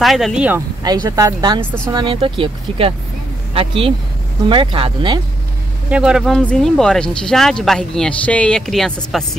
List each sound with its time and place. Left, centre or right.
0.0 s speech: centre
0.8 s speech: centre
5.9 s speech: centre